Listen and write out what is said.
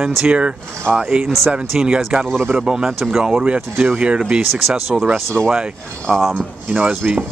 Wins here, 8-17. You guys got a little bit of momentum going. What do we have to do here to be successful the rest of the way? You know, as we